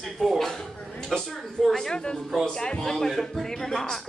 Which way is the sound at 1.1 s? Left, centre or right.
Centre.